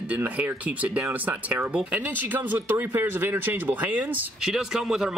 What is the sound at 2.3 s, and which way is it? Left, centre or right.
Speech, right.